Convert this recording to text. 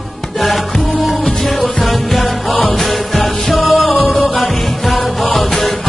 در کوچه و سنگر حاضر، سرشار و قوی‌تر حاضر.